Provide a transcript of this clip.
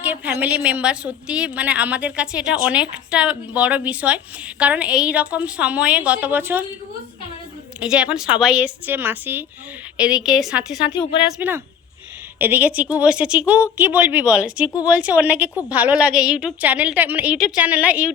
Family member সত্যি মানে আমাদের কাছে এটা অনেকটা বড় বিষয়, কারণ এই রকম সময়ে গত বছর এই যে এখন সবাই এসছে, মাসি এদিকে, সাথী সাথী উপরে আসবি না, এদিকে চিকু বসছে। চিকু কি বলবি বল? চিকু বলছে ওর নাকি খুব ভালো লাগে ইউটিউব চ্যানেলটা, মানে ইউটিউব চ্যানেল না।